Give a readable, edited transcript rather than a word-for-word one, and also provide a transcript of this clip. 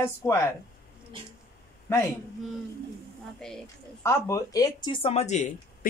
Square नहीं। अब एक चीज समझिए।